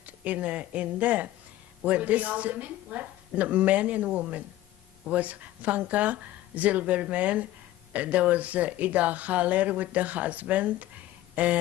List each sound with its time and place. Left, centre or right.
0.0 s speech: right